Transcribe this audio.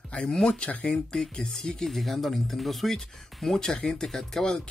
Hay mucha gente que sigue llegando a Nintendo Switch, mucha gente que acaba de